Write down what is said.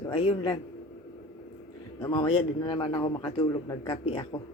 So, ayun lang. Mamaya din na naman ako makatulog. Nagkape ako.